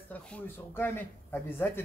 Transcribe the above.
Страхуюсь руками, обязательно.